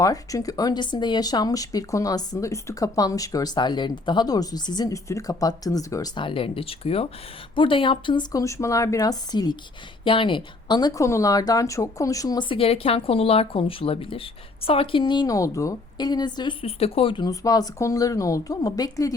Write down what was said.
Çünkü öncesinde yaşanmış bir konu aslında üstü kapanmış görsellerinde, daha doğrusu sizin üstünü kapattığınız görsellerinde çıkıyor. Burada yaptığınız konuşmalar biraz silik. Yani ana konulardan çok konuşulması gereken konular konuşulabilir. Sakinliğin olduğu, elinizde üst üste koyduğunuz bazı konuların olduğu ama beklediğiniz